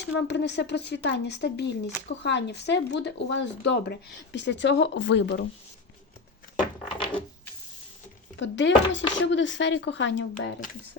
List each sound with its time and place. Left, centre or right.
0.0 s speech: left
8.4 s speech: left